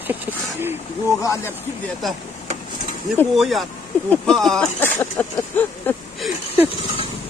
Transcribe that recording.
Go ga lep kit ve ta. Ni ko ya, ko pha a.